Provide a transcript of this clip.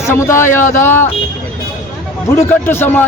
ಸಮುದಾಯದ ಬುಡಕಟ್ಟು ಸಮಾಜ.